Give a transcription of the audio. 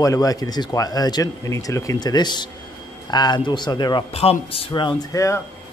Boiler working, this is quite urgent. We need to look into this. And also there are pumps around here.